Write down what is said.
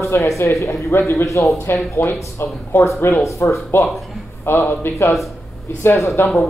First thing I say is, have you read the original 10 points of Horst Rittel's first book? Because he says at number